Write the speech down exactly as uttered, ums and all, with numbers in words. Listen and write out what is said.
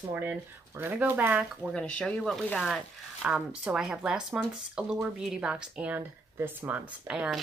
Morning. We're gonna go back. We're gonna show you what we got. Um, so I have last month's Allure Beauty Box and this month's. And